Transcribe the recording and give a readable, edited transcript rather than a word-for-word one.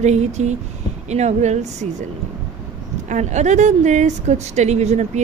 रही थी inaugural season में। And other than this कुछ टेलीविज़न।